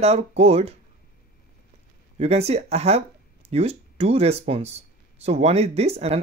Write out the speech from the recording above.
Our code, you can see I have used two response. So one is this and